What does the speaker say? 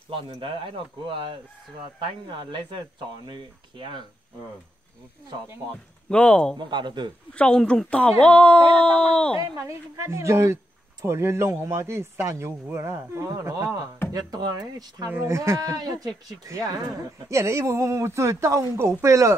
Los ntawm ntawd no kuv xuas teeb laser tsom nws khiav. Tsom pom. Nkauj, sau nroog tag as. Yawg txhuam li loo hauv mas twb xa nyuv huv lawm na. Yog tuag tsis tham loo, yog tsis khiav. Yam li ib mus mus txog tau nkaus pem lawm.